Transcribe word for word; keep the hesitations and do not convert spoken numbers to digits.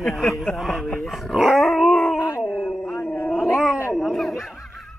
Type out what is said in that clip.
know he is, I know he is. I know, I know. I'll leave you alone, I'll leave you alone.